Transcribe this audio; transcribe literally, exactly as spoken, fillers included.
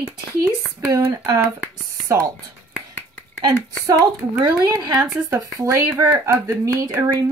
A teaspoon of salt. And salt really enhances the flavor of the meat and